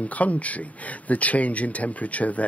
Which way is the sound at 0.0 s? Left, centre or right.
Left.